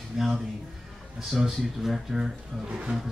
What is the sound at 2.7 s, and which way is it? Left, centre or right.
Speech, right.